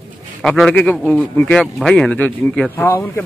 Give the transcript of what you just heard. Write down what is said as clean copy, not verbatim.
आप लड़के के उनके भाई हैं ना जो इनकी हत्या? हाँ, उनके।